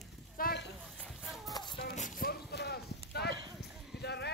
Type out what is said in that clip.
Zack, dann Kontras, zack, wieder rein.